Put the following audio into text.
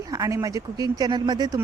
आणि माझे कुकिंग चॅनलमध्ये.